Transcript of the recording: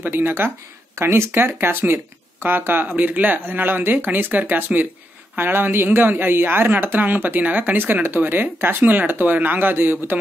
பார்த்தீங்கன்னாக்கா கனிஷ்கர் காஷ்மீர், காக்கா அப்படி இருக்குல்ல, அதனால வந்து கனிஷ்கர் காஷ்மீர். அதனால வந்து எங்கே வந்து அது யார் நடத்துனாங்கன்னு பார்த்தீங்கன்னாக்கா கனிஷ்கர் நடத்துவார், காஷ்மீரில் நடத்துவார் நாங்காவது புத்த.